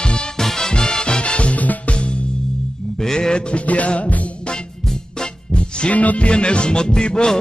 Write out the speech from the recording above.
Vete ya, si no tienes motivo.